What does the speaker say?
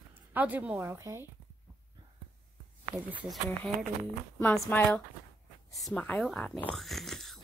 I'll do more, okay? Okay, this is her hairdo. Mom, smile. Smile at me.